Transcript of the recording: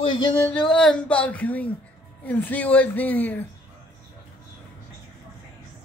We're gonna do unboxing and see what's in here.